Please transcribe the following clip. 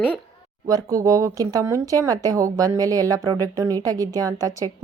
ವರ್ಕಿಗೆ ಹೋಗೋಕ್ಕಿಂತ ಮುಂಚೆ ಮತ್ತು ಹೋಗಿ ಬಂದಮೇಲೆ ಎಲ್ಲ ಪ್ರಾಡಕ್ಟು ನೀಟಾಗಿದೆಯಾ ಅಂತ ಚೆಕ್.